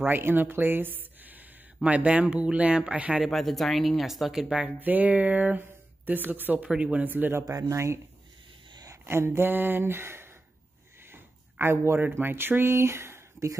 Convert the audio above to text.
Brighten a place. My bamboo lamp, I had it by the dining. I stuck it back there. This looks so pretty when it's lit up at night. And then I watered my tree because